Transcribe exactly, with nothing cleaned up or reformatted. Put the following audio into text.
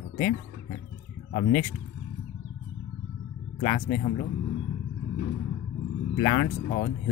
होते हैं। अब नेक्स्ट क्लास में हम लोग प्लांट्स और।